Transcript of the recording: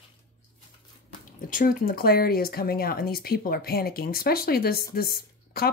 The truth and the clarity is coming out, and these people are panicking, especially this cop.